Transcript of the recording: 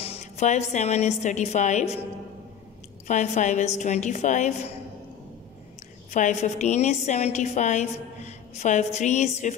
5 7 is 35, 5 5 is 25, 5 15 is 75, 5 3 is 50.